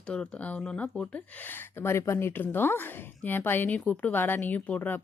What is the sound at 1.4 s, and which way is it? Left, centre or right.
Speech, left.